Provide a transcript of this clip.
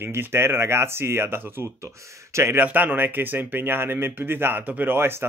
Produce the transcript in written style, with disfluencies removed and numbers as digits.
L'Inghilterra, ragazzi, ha dato tutto. Cioè, in realtà non è che si è impegnata nemmeno più di tanto, però è stata.